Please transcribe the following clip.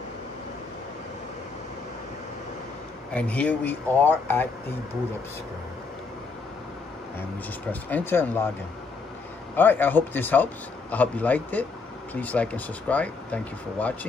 And here we are at the boot up screen. And we just press enter and log in. All right, I hope this helps. I hope you liked it. Please like and subscribe. Thank you for watching.